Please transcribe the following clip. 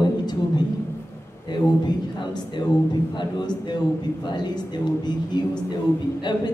It will be. There will be humps, there will be puddles, there will be valleys, there will be hills, there will be everything.